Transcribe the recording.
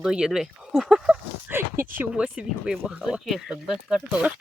Є, диви. Нічого собі вимахала. До чисток, без картошки.